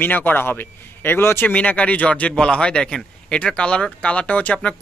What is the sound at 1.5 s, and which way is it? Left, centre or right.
A man's voice, centre.